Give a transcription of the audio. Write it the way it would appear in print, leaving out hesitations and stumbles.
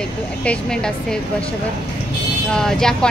Attachment असते वर्षभर. ज्या.